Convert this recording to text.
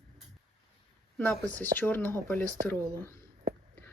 Написи з чорного полістиролу.